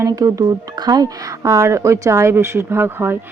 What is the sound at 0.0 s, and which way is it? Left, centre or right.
Speech, right.